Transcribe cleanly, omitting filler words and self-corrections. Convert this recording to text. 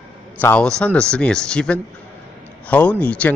早上的10点17分，和你健。